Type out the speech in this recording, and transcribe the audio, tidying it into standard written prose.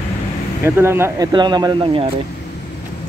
Ito lang naman ang nangyari.